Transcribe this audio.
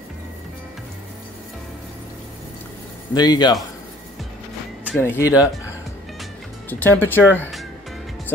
There you go. It's going to heat up to temperature.